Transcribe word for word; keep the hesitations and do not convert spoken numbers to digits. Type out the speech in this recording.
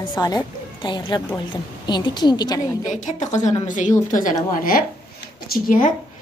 Solib tayyorlab bo'ldim. Endi keyingi jarayonga katta qozonimizni yuvib tozalab olib, ichiga.